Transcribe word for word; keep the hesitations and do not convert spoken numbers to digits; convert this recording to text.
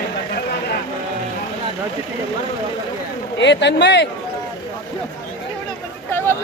ए Tanmay.